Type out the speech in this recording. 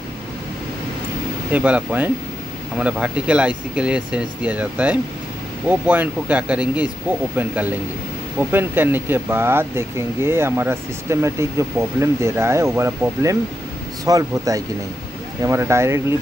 ये वाला पॉइंट हमारा वर्टिकल आईसी के लिए सेंस दिया जाता है। वो पॉइंट को क्या करेंगे, इसको ओपन कर लेंगे। ओपन करने के बाद देखेंगे हमारा सिस्टमेटिक जो प्रॉब्लम दे रहा है वो वाला प्रॉब्लम सॉल्व होता है कि नहीं। ये हमारा डायरेक्टली।